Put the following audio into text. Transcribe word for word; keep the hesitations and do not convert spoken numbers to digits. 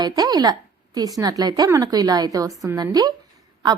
అయితే ఇలా తీసినట్లయితే మనకు ఇలా అయితే వస్తుందండి. ఆ.